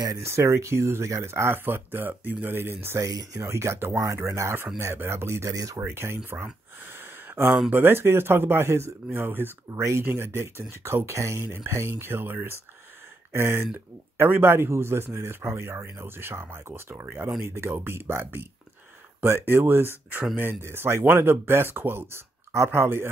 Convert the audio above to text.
Had in Syracuse, they got his eye fucked up, even though they didn't say, you know, he got the wandering eye from that, but I believe that is where it came from. But basically just talked about his, you know, his raging addiction to cocaine and painkillers. And everybody who's listening to this probably already knows the Shawn Michaels story. I don't need to go beat by beat. But it was tremendous. Like, one of the best quotes I probably